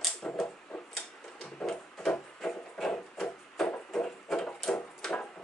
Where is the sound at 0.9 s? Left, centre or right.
Centre.